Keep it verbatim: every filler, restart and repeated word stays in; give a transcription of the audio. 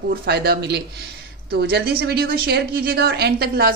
फ़ायदा मिले। तो जल्दी से वीडियो को शेयर कीजिएगा और एंड तक।